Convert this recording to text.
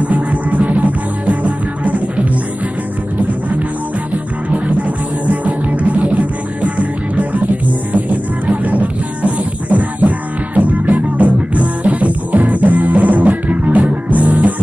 (no speech)